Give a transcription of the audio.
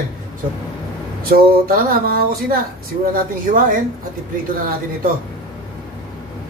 So tara na mga kusina, simulan natin hiwain at iprito na natin ito.